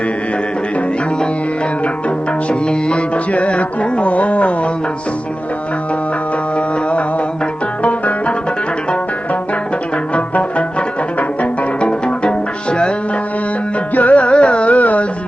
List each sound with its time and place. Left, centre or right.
2.0 s music: left
7.8 s banjo: left
10.2 s music: left
11.8 s music: left
13.9 s music: left